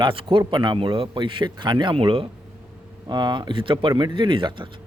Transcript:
लाचखोरपणामुळं, पैसे खाण्यामुळं इथं परमिट दिली जातात.